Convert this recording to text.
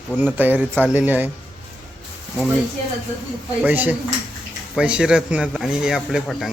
पूर्ण तयारी चाललेली आहे. मम्मी पैसे पैसे रत्न आणि हे आपले फटांग.